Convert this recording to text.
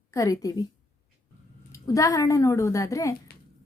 ಕರಿತೀವಿ. ಉದಾಹರಣೆ ನೋಡುವುದಾದರೆ,